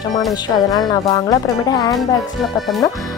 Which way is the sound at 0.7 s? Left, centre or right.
Centre.